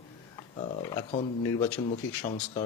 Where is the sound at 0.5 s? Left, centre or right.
Centre.